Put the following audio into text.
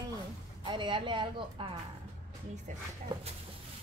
Agregarle algo a Mr. Sicario.